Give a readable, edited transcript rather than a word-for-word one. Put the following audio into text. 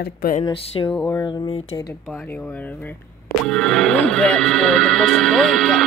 But in a suit or a mutated body or whatever. Boom Bat Boy, the most annoying guy.